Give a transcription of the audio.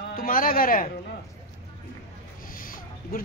तुम्हारा घर है।